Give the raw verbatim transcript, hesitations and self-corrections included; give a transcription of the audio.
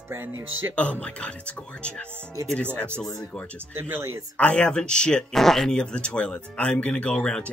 Brand new ship. Oh my God, it's gorgeous. It's It is gorgeous. Absolutely gorgeous. It really is. I haven't shit in any of the toilets. I'm gonna go around to